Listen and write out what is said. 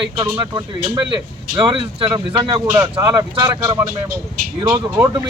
ఇక్కడ ఉన్నటువంటి ఎమ్మెల్యే వ్యవహరించడం నిజంగా కూడా చాలా విచారకరమని మేము ఈరోజు రోడ్డు.